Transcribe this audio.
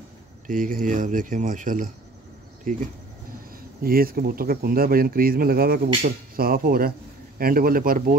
ठीक है। ये आप देखें माशाल्लाह, ठीक है। ये इस कबूतर का कुंदा है भाई, क्रीज में लगा हुआ कबूतर साफ़ हो रहा है, एंड वाले पर बहुत।